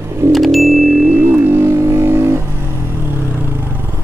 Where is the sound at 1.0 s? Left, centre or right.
Right.